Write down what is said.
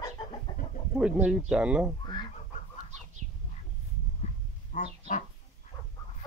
Úgy megy utána.